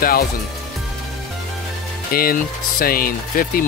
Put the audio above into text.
Insane. 50